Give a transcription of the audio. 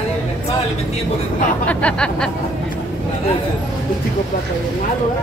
La espada le metí por detrás. El chico plata bien malo, ¿eh?